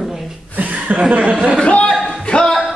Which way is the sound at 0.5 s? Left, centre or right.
Right.